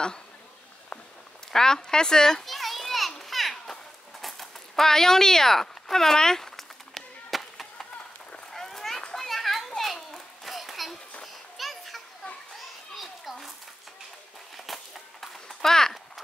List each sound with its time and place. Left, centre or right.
1.5 s speech: centre
2.4 s children playing: centre
4.2 s a sound: centre
8.5 s run: centre
9.1 s children playing: centre
14.7 s a sound: centre